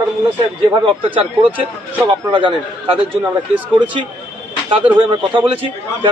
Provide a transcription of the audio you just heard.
মোল্লা সাহেব যেভাবে অত্যাচার করেছে সব আপনারা জানেন, তাদের জন্য আমরা কেস করেছি, তাদের হয়ে আমরা কথা বলেছি।